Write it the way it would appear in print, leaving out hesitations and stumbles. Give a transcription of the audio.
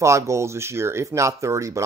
goals this year, if not 30, but